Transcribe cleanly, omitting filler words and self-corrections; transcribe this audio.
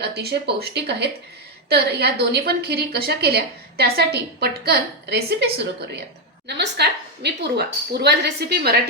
अतिशय पौष्टिक आहेत. तर या दोन्ही पण खिरी कशा केल्या त्यासाठी पटकन रेसिपी सुरू करूयात. नमस्कार, मी पूर्वा, पूर्वाज रेसिपी मराठी.